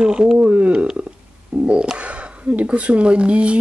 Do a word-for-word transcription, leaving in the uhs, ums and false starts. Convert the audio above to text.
Euros. Euh, bon, du coup, sur moi dix-huit.